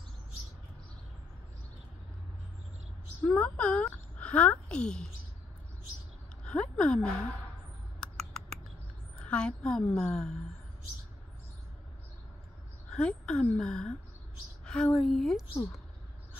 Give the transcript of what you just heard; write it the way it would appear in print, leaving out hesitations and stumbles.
Mama, hi. Hi, Mama. Hi, Mama. Hi, Mama. How are you?